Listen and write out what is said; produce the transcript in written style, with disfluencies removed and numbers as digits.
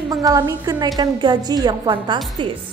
Mengalami kenaikan gaji yang fantastis.